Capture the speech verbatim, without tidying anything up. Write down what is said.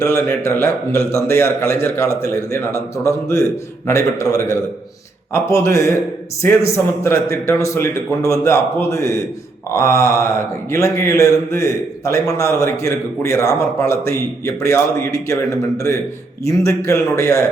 இன்றல்ல நேற்றல்ல, உங்கள் தந்தையார் கலைஞர் காலத்திலிருந்தே நடந்து தொடர்ந்து நடைபெற்று வருகிறது. அப்போது சேது சமுத்திர திட்டம்னு சொல்லிட்டு கொண்டு வந்து அப்போது இலங்கையிலிருந்து தலைமன்னார் வரைக்கும் இருக்கக்கூடிய ராமர் பாலத்தை எப்படியாவது இடிக்க வேண்டும் என்று இந்துக்களினுடைய.